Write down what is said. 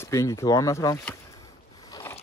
5 km.